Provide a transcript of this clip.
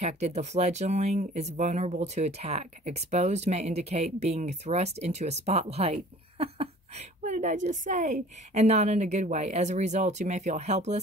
The fledgling is vulnerable to attack. Exposed may indicate being thrust into a spotlight. What did I just say? And not in a good way. As a result, you may feel helpless.